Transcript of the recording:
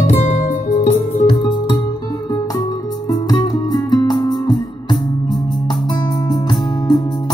(no speech)